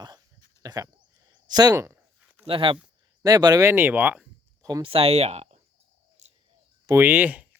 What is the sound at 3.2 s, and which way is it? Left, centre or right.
Speech, right.